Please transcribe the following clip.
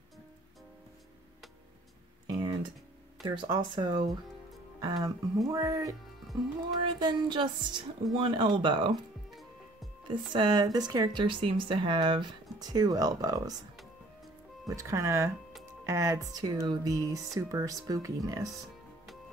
And there's also more than just one elbow. This character seems to have two elbows, which kind of adds to the super spookiness.